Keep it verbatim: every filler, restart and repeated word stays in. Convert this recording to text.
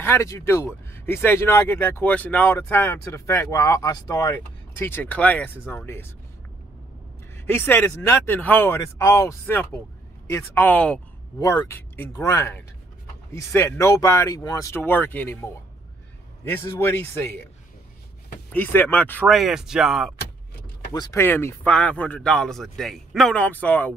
How did you do it? He says, you know, I get that question all the time to the fact where I started teaching classes on this. He said, it's nothing hard. It's all simple. It's all work and grind. He said, nobody wants to work anymore. This is what he said. He said, my trash job was paying me five hundred dollars a day. No, no, I'm sorry.